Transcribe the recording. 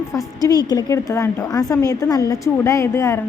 First വീക്കിലൊക്കെ എടുത്തതാണ് കേട്ടോ. ആ സമയത്ത് നല്ല ചൂടായത് കാരണം.